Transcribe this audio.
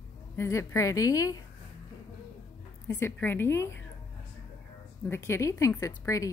Is it pretty? Is it pretty? The kitty thinks it's pretty.